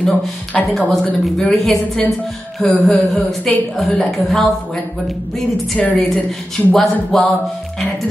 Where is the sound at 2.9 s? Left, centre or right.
Centre.